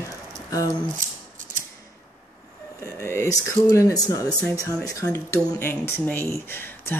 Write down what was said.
It's cool and it's not at the same time. It's kind of daunting to me to